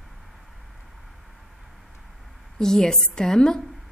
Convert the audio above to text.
Jestem.